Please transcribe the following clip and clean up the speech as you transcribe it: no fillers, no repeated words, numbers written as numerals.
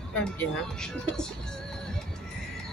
Pas bien.